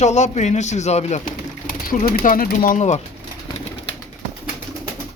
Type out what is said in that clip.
İnşallah beğenirsiniz abiler. Şurada bir tane dumanlı var.